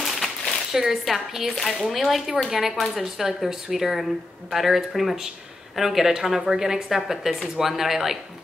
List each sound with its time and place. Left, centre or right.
0.0 s a sound: centre
0.7 s a woman's voice: centre
7.6 s speech: centre